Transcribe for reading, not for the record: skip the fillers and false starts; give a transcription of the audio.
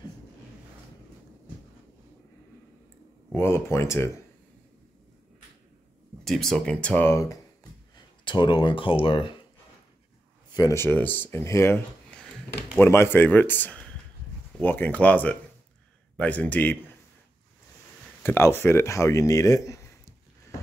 Well appointed. Deep soaking tub, Toto and Kohler finishes in here. One of my favorites, walk-in closet. Nice and deep. Could outfit it how you need it.